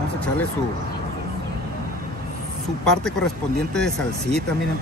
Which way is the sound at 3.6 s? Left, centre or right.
Centre.